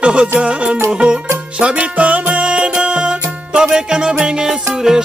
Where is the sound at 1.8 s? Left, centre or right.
Right.